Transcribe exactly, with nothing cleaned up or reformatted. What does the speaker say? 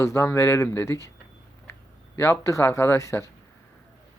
Hızdan verelim dedik. Yaptık arkadaşlar.